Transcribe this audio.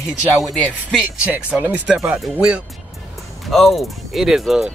Hit y'all with that fit check. So let me step out the whip. Oh, it is a